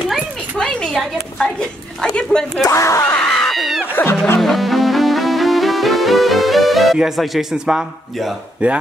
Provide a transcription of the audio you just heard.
Blame me, blame me. I get blamed. You guys like Jason's mom? Yeah. Yeah?